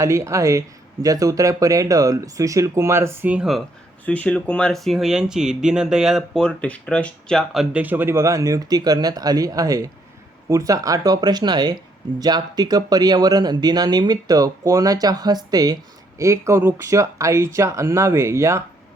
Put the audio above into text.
आली आहे? ज्याचं उत्तर आहे पर्याय ड, सुशील कुमार सिंह. सुशील कुमार सिंह यांची दीनदयाळ पोर्ट ट्रस्टच्या अध्यक्षपदी बघा नियुक्ती करण्यात आली आहे. पुढचा आठवा प्रश्न आहे, जागतिक पर्यावरण दिनानिमित्त कोणाच्या हस्ते एक वृक्ष आईच्या नावे या